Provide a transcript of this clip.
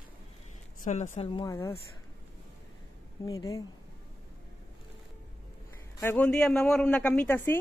Son las almohadas. Miren. Algún día, mi amor, una camita así.